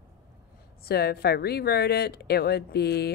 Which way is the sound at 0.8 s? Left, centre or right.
Left.